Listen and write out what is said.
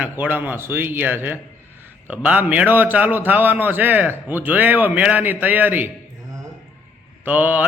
ખોળામાં સૂઈ ગયા છે. તો બા, મેળો ચાલુ થવાનો છે, હું જોઈ આવ્યો મેળાની તૈયારી. તો.